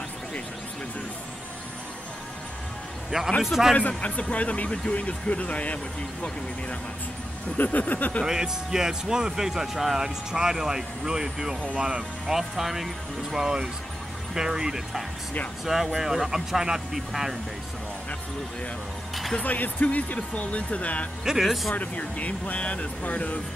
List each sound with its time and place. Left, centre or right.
3.4 s speech: centre
3.7 s speech: left
7.5 s speech: left
8.3 s speech: centre
19.4 s speech: left
21.2 s speech: centre
21.7 s speech: left